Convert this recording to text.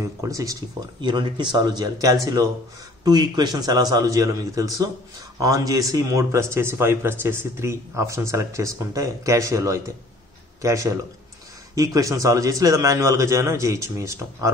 Equal 64. ఈ రెండింటిని solve చేయాలి. క్యాల్సీలో 2 ఈక్వేషన్స్ ఎలా సాల్వ్ చేయాలో మీకు తెలుసు. ఆన్ చేసి మోడ్ ప్రెస్ చేసి 5 ప్రెస్ చేసి 3 ఆప్షన్ సెలెక్ట్ చేసుకుంటే క్యాషియోలో అయితే క్యాషియోలో ఈక్వేషన్ సాల్వ్ చేసి, లేదా మాన్యువల్గా చేయైనా చేయొచ్చు, మీ ఇష్టం. ఆ.